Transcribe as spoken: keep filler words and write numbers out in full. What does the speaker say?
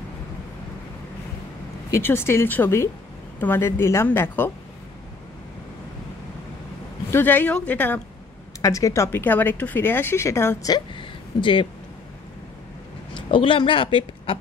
কিছু স্টিল ছবি তোমাদের দিলাম, দেখো। তো যাই হোক, যেটা আজকের টপিকে আবার একটু ফিরে আসি, সেটা হচ্ছে যে ওগুলো আমরা আপে।